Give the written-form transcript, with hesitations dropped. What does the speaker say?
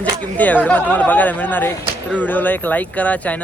किमती या व्हिडिओमध्ये तुम्हाला बघायला मिळणार आहे. तर व्हिडिओला एक लाईक करा, चॅनल.